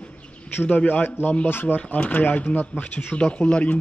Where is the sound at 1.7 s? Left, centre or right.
Left.